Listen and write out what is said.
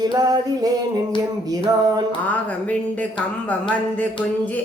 இலாதிலேனென் எம்பிரான். ஆகம் விண்டு கம்பம் வந்து குஞ்சி.